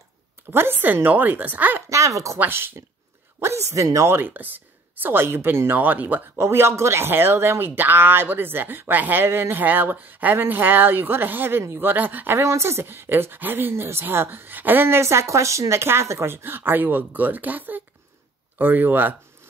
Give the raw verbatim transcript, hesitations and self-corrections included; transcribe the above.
What is the naughty list? I, I have a question. What is the naughty list? So what, you've been naughty. What, well, we all go to hell, then we die. What is that? We're heaven, hell, heaven, hell. You go to heaven, you go to hell. Everyone says it. There's heaven, there's hell. And then there's that question, the Catholic question. Are you a good Catholic? Or are you a